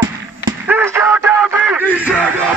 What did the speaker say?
Is your.